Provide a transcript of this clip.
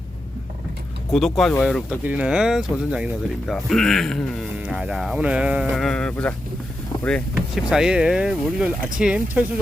구독과 좋아요를 부탁드리는 손선장 인사드립니다. 자, 오늘 보자. 우리 14일 월요일 아침 철수.